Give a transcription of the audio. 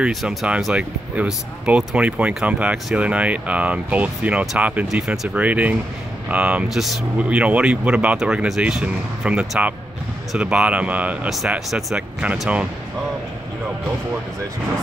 Sometimes, like it was both 20-point comebacks the other night, both, you know, top in defensive rating. Just, you know, what about the organization from the top to the bottom sets that kind of tone? You know, both organizations are